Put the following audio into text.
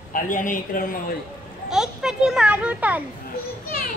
આલિયાની એક રાઉન્ડમાં હોય. એક પછી મારું ટર્ન.